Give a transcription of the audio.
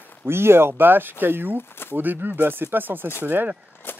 Oui, alors bâche, cailloux, au début, bah, c'est pas sensationnel.